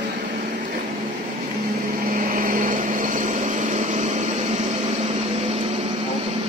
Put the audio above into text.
(no speech)